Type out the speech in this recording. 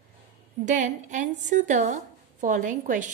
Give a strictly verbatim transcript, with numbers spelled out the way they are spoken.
Then answer the following question.